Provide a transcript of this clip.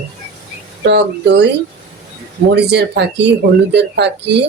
টক দই, মরিচের ফাঁকি, হলুদের ফাঁকি।